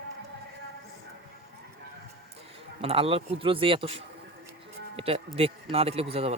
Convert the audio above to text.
মানে আল্লাহর কুদরত যে এত, এটা না দেখলে বোঝা যাবে।